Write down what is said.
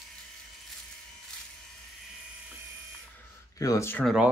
Okay, let's turn it off.